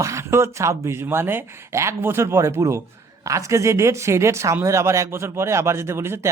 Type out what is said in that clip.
12/26, মানে এক বছর পরে পুরো। আজকে যে ডেট সেই ডেট সামনের আবার এক বছর পরে আবার যেতে বলেছে।